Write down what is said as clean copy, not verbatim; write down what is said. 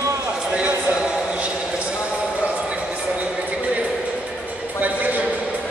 Остается мощный персонал в разных весовых категориях. Поддержим.